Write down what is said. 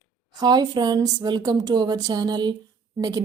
Hi friends, welcome to our channel. இன்றைக்கி